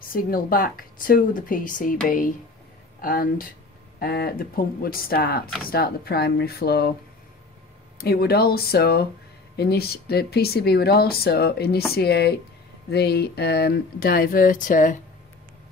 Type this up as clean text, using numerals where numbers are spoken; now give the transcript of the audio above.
Signal back to the PCB, and the pump would start the primary flow. It would also the PCB would also initiate the diverter.